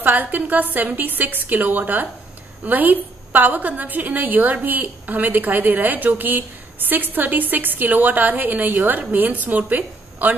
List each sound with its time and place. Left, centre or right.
0.0 s a woman's voice: right